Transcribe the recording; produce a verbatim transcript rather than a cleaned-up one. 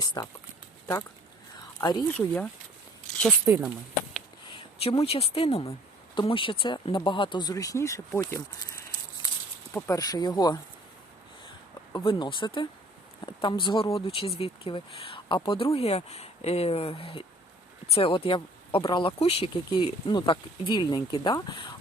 Ось так. Так? А ріжу я частинами. Чому частинами? Тому що це набагато зручніше потім, по-перше, його виносити там з городу чи звідки ви. А по-друге, це от я обрала кущик, який, ну так, вільненький, да?